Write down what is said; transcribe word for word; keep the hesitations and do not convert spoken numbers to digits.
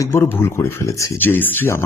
বড় ভুল করে ফেলেছি। যে স্ত্রী।